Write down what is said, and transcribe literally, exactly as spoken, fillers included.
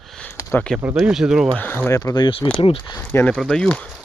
Так, я продаю ці дрова, але я продаю свій труд, я не продаю.